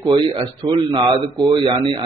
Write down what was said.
कोई स्थूल नाद को यानी।